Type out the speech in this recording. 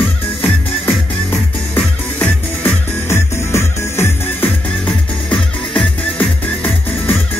(no speech)